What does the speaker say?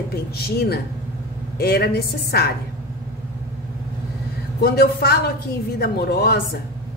Repentina era necessária. Quando eu falo aqui em vida amorosa,